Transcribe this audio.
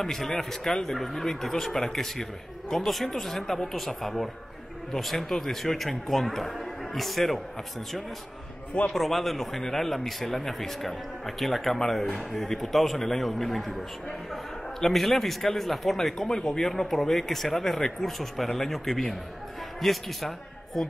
Miscelánea fiscal del 2022 y para qué sirve. Con 260 votos a favor, 218 en contra y 0 abstenciones, fue aprobada en lo general la miscelánea fiscal aquí en la Cámara de Diputados en el año 2022. La miscelánea fiscal es la forma de cómo el gobierno provee que será de recursos para el año que viene y es quizá junto